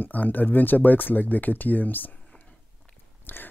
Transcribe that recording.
and adventure bikes like the KTMs.